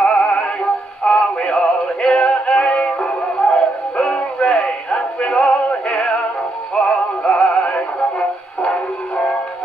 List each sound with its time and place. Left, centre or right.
0.0 s synthetic singing: centre
1.0 s music: centre
6.7 s synthetic singing: centre
8.6 s music: centre